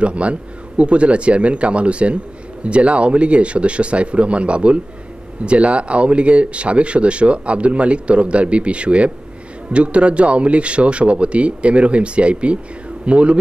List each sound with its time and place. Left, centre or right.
0.0 s speech: right